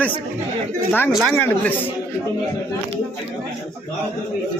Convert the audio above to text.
Please long long అండి please.